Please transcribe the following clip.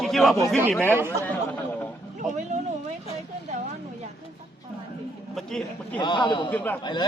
คิดว่าผมขึ้นกี่เมตร หนูไม่รู้หนูไม่เคยขึ้นแต่ว่าหนูอยากขึ้นสักประมาณ40 เมื่อกี้เห็นภาพที่ผมขึ้นป่ะ ไปเลย